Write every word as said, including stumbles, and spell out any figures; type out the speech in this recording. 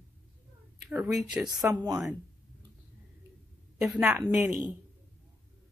reaches someone, if not many.